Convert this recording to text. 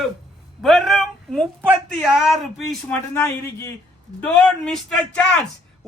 வெறும் 36 பீஸ் மட்டும்தான் இருக்கு. Don't miss the chance.